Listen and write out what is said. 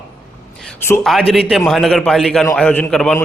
શું આ જ રીતે મહાનગરપાલિકાનું આયોજન કરવાનું?